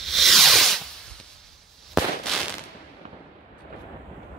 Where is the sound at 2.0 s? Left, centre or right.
Centre.